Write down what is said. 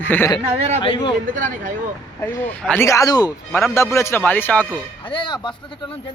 అవేరా ఎందుకురా నీకు హైవో? అది కాదు, మనం డబ్బులు వచ్చినాం, అది షాకు. అదే బస్సులో చుట్టాలను.